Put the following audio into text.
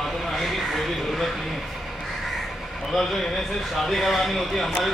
बातों में आने की कोई भी ज़रूरत नहीं है। अगर जो इन्हें सिर्फ शादी करवानी होती है हमारी।